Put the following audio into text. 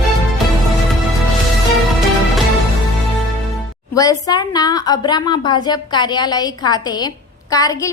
વલસાડના અબ્રામા ભાજપ કાર્યાલય ખાતે કારગિલ.